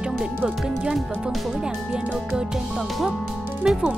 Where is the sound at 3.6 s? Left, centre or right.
Centre.